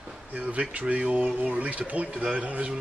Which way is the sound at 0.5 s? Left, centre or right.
Right.